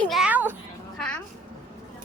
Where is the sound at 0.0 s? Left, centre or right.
Centre.